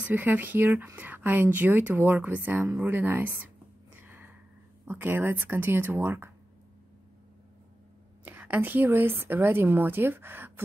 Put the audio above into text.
We have here. I enjoy to work with them, really nice. Okay, let's continue to work. And here is ready motif.